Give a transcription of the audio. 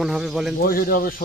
হবে বলেন তো? বয়স এটা হবে।